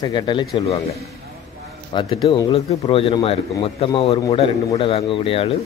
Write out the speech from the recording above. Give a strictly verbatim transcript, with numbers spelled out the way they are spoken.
கேட்டாலே சொல்லுவாங்க. பார்த்துட்டு உங்களுக்கு பிரயோஜனமாக இருக்கும். மொத்தமாக ஒரு மூடை ரெண்டு மூடை வாங்கக்கூடிய ஆள்.